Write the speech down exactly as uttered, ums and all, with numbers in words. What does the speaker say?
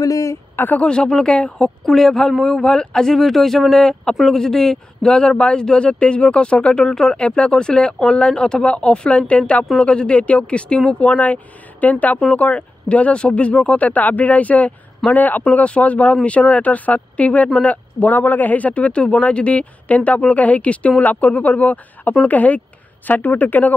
বুলি আশা কৰিছোঁ আপোনালোকে সকলোৱে ভাল, ময়ো ভাল। আজিৰ ভিডিঅ'টো হৈছে মানে আপোনালোকে যদি দুহেজাৰ বাইছ দুহেজাৰ তেইছ বৰ্ষৰ চৰকাৰী টয়লেটৰ এপ্লাই কৰিছিলে অনলাইন অথবা অফলাইন, তেন্তে আপোনালোকে যদি এতিয়াও কিস্তিসমূহ পোৱা নাই, তেন্তে আপোনালোকৰ দুহেজাৰ চৌব্বিছ বৰ্ষত এটা আপডেট আহিছে। মানে আপোনালোকে স্বচ্ছ ভাৰত মিছনৰ এটা চাৰ্টিফিকেট মানে বনাব লাগে। সেই চাৰ্টিফিকেটটো বনাই যদি তেন্তে আপোনালোকে সেই কিস্তিসমূহ লাভ কৰিব পাৰিব। আপোনালোকে সেই চাৰ্টিফিকেটটো কেনেকৈ